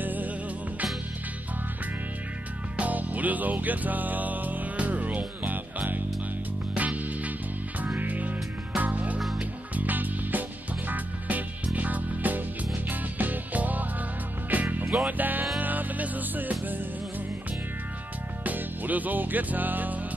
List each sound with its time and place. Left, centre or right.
0.0 s music: right
2.8 s music: right
18.4 s music: right